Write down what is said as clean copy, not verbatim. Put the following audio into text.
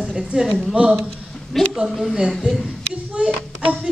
Elecciones de un modo muy contundente, que fue a